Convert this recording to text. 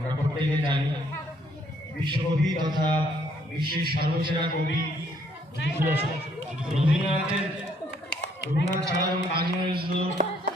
আমরা প্রত্যেকে জানি বিশ্বকবি তথা বিশ্বের সর্বসেরা কবি রবীন্দ্রনাথ ছাড়াও কাজী নজরুল।